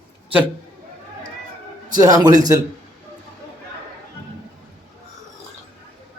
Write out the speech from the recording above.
चल चल, आंघोळीला चल.